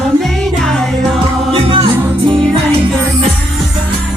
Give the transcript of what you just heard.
ไม่ได้หรอก ที่ไรก็น่ารัก